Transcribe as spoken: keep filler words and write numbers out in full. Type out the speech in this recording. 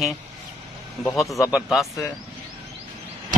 बहुत ज़बरदस्त।